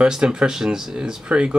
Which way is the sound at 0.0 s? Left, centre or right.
Centre.